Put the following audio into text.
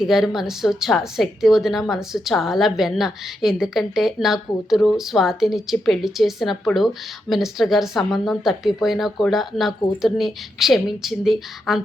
గారి మనసు శక్తి వదిన మనసు చాలా వెన్న. ఎందుకంటే నా కూతురు స్వాతినిచ్చి పెళ్లి చేసినప్పుడు మినిస్టర్ గారి సంబంధం తప్పిపోయినా కూడా నా కూతుర్ని క్షమించింది.